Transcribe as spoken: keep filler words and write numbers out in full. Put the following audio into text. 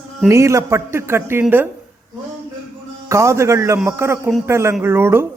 நீல பட்டு கட்டிண்டு காதுகளில் மக்கர குண்டலங்களோடு.